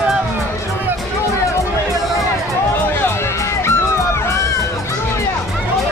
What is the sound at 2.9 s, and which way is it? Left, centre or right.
Music, left.